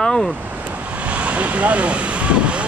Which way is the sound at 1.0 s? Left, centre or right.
Right.